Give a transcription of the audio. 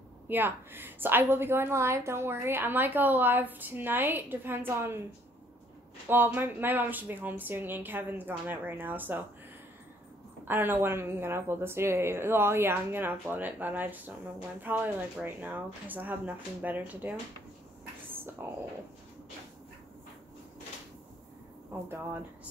Yeah. So I will be going live, don't worry. I might go live tonight, depends on, well, my mom should be home soon, and Kevin's gone out right now, so I don't know when I'm gonna upload this video. Well, yeah, I'm gonna upload it, but I just don't know when. Probably, like, right now, because I have nothing better to do. So, oh god.